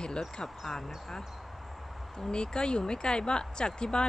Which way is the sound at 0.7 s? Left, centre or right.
Centre.